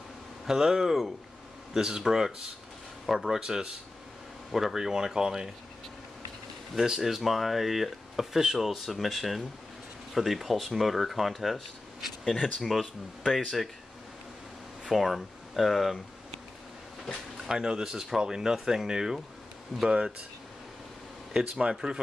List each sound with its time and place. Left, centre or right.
0.5 s speech: centre
6.7 s speech: centre
14.9 s speech: centre
17.5 s speech: centre
21.3 s speech: right